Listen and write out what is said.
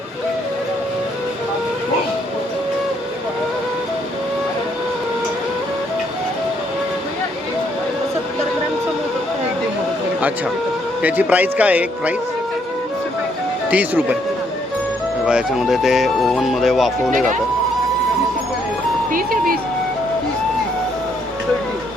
70 ग्रॅमचं मोदक तयार. अच्छा, त्याची प्राईस काय आहे? एक प्राईस 30 रुपये. हे बघा, याच्यामध्ये ते ओव्हनमध्ये वाफवले जातात. 30 या 20?